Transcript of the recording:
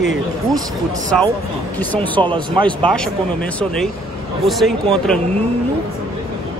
Os futsal, que são solas mais baixas, como eu mencionei, você encontra no